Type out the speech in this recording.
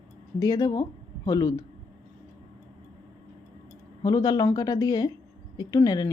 দিয়ে দেব হলুদ। হলুদ আর লঙ্কাটা দিয়ে একটু নেড়ে।